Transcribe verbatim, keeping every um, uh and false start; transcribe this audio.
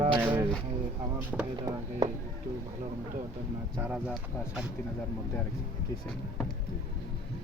আমার এটা একটু ভালোর মধ্যে ওটা না চার হাজার বা সাড়ে তিন হাজার মধ্যে আর কি দিয়েছে।